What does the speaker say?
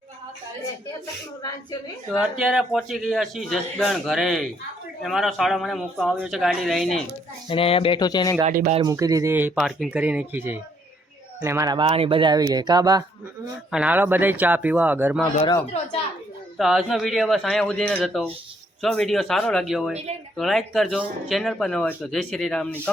તો અત્યારે પહોંચી ગયા છીએ જસદણ ઘરે. એ મારો સાળો મને મૂકવા આવ્યો છે ગાડી લઈને અને અહીંયા બેઠો છે. એને ગાડી બહાર મૂકી દીધી, પાર્કિંગ કરી નાખી છે. અને મારા બાની બધા આવી ગયા કા બા? અને હાલો બધા ચા પીવા ગરમા ગરમ. તો આજનો વિડીયો બસ અહીંયા સુધીનો જ હતો. જો વિડીયો સારો લાગ્યો હોય તો લાઈક કરજો, ચેનલ પર ન હોય તો જય શ્રી રામની.